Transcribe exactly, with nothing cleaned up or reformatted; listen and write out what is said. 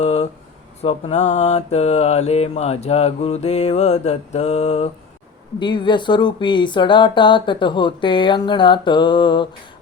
स्वप्नात आले माझ्या गुरुदेव दत्त. दिव्य स्वरूपी सडा टाकत होते अंगणात.